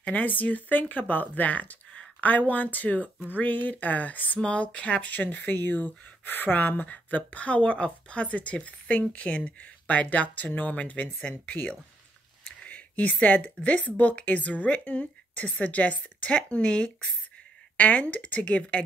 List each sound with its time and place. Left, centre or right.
0.0 s speech: left
12.6 s a sound: left
13.6 s speech: left